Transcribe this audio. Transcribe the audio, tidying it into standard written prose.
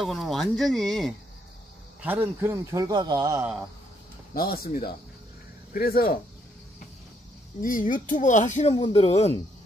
하고는 완전히 다른 그런 결과가 나왔습니다. 그래서 이 유튜버 하시는 분들은